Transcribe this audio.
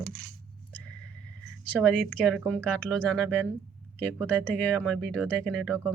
সবার ঈদ কিরকম কাটলো জানাবেন, কে কোথায় থেকে আমার ভিডিও দেখেন এটাও।